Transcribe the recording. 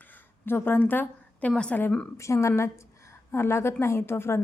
जोपर्यंत ते मसाले शेंगांना लागत नाही तोपर्यंत.